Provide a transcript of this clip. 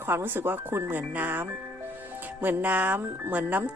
ความรู้สึกว่าคุณเหมือนน้ำ เหมือนน้ำเหมือนน้ำ